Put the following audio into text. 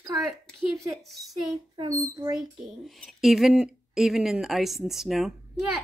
Part keeps it safe from breaking. Even in the ice and snow? Yeah.